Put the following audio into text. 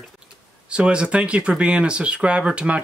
So as a thank you for being a subscriber to my